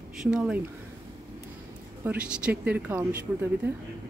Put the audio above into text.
Şunu alayım. Barış çiçekleri kalmış burada bir de.